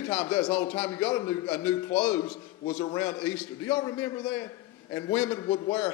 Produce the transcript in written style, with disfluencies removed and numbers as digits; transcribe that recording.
Times that's the only time you got a new clothes was around Easter. Do y'all remember that? And women would wear